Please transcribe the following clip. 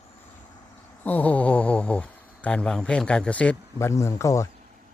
โอ้โห การวางแผนการเกษตรบ้านเมืองเขาอะ